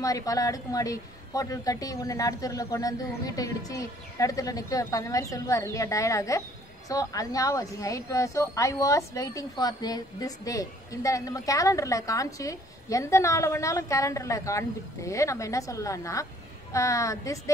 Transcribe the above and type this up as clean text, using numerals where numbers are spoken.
மாதிரி பல அடுக்குமாடி ஹோட்டல் கட்டி உன்னை நடுத்தரில் கொண்டு வந்து உன் வீட்டை இடித்து நடுத்தரில் நிற்க வைப்பேன், அந்த மாதிரி சொல்லுவார் இல்லையா டயலாகு. ஸோ அது ஞாபகம் வச்சுங்க. So I was waiting for this day. இந்த நம்ம கேலண்டரில் காமிச்சு எந்த நாளை வேணாலும் கேலண்டரில் காண்பித்து நம்ம என்ன சொல்லலாம்னா, திஸ்.